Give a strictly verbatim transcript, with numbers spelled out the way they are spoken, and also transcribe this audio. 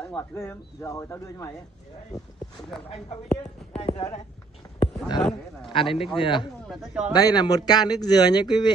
Ngọt ghê lắm, giờ hồi tao đưa cho mày ấy. Anh không biết chứ, này giờ này. À, đây nước dừa. Đây là một ca nước dừa nha quý vị.